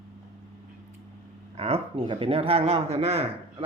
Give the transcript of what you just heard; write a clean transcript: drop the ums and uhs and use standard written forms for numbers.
เอานี่ก็เป็นแนวทางเล่าพัฒนา